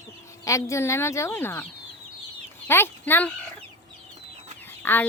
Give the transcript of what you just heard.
একজন নেমা যাও না, এই নাম। আর।